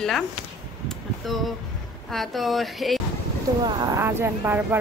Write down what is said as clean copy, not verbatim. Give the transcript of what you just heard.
তো এই তো আজান বারবার।